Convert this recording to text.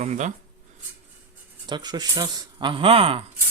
Да? Так що сейчас. Ага!